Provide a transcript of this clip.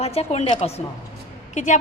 कोंड्यापासून की ज्या.